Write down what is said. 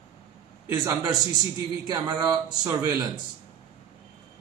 is under CCTV camera surveillance.